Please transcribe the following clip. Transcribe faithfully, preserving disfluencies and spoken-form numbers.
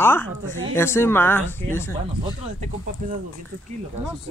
Ah, eso y más. Dice. Nosotros, este compa pesa doscientos kilos.